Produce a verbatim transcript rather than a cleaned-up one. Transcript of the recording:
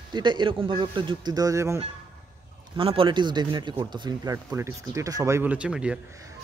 তো এটা এরকমভাবে একটা যুক্তি দেওয়া যায় এবং মানে পলিটিক্স ডেফিনেটলি করতো, ফিল্ম পলিটিক্স, কিন্তু এটা সবাই বলেছে মিডিয়ার।